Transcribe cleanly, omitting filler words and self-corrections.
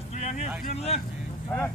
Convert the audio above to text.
Three out here, three on the left.